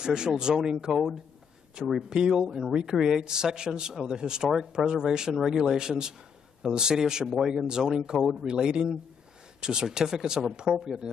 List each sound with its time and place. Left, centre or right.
0.0 s speech: centre
2.0 s speech: centre
10.7 s speech: centre